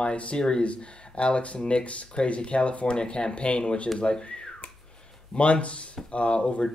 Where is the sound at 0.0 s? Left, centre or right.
Left.